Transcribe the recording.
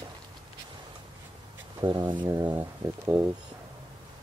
Put on your clothes.